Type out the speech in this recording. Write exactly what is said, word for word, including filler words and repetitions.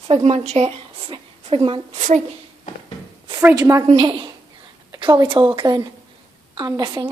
Fridge magnet, fridge, fridge, fridge magnet, a trolley token, and I think.